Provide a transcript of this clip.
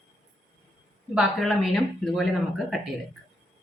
ബാക്കിയുള്ള മീനും ഇതുപോലെ നമുക്ക് കട്ട് ചെയ്തെടുക്കാം.